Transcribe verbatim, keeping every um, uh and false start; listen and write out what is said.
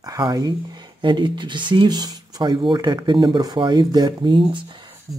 high and it receives five volt at pin number five. That means